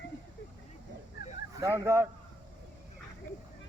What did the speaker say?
Down guard.